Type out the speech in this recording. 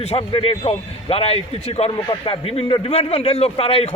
কৃষকদের এরকম যারা এই কৃষি কর্মকর্তা বিভিন্ন ডিপার্টমেন্টের লোক তারাই।